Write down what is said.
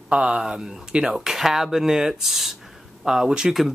You know, cabinets, which you can